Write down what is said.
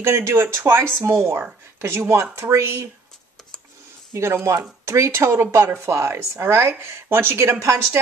You're going to do it twice more because you want three. You're going to want three total butterflies, all right? Once you get them punched